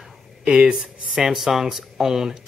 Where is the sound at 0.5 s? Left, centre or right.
Centre.